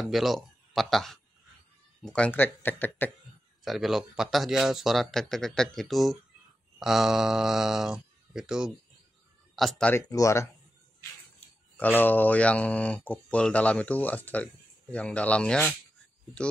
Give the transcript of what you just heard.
Belok patah, bukan crack, tek tek tek. Saat belok patah dia suara tek tek tek tek, itu as tarik luar. Kalau yang kopel dalam itu as tarik yang dalamnya itu.